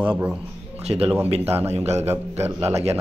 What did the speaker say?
Mga bro. Kasi dalawang bintana yung lalagyan.